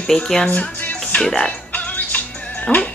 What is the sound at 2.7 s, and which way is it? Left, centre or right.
Speech, left.